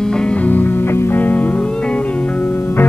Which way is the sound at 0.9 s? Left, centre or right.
Left.